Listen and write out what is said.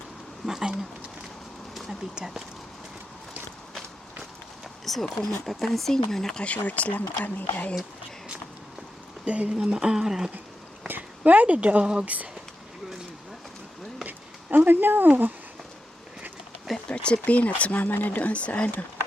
Maano, mabigat. So, kung mapapansin nyo, naka-shorts lang kami dahil nga maaraw. Where are the dogs? Oh no! Pepper si Peanut, sumama na doon sa ano.